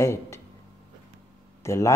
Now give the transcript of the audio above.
The